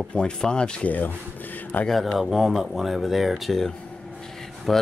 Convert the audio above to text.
4.5 scale. I got a walnut one over there too. But